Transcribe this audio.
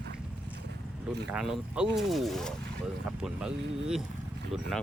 รุ่นทางนู้นอู้ เบิ่งครับปุ่นเอ้ยรุ่นนะ